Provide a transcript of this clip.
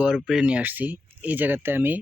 গড় নিয়ে আসছি। এই জায়গাতে আমি।